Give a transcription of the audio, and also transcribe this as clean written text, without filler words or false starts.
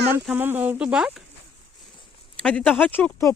Tamam, oldu bak. Hadi daha çok topla.